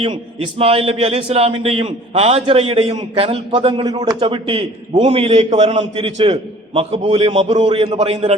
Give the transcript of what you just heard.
ഇസ്മായിൽ നബി അലൈഹി ഇസ്ലാമിന്റെയും ഹാജറയുടെയും കനൽപദങ്ങളിലൂടെ ചവിട്ടി ഭൂമിയിലേക്ക് വരണം തിരിച്ച്. മഖ്ബൂല് മബ്റൂർ എന്ന് പറയുന്ന